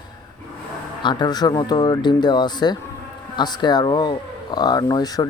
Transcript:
1800-র মতো ডিম দেওয়া আছে। আজকে আরও 900।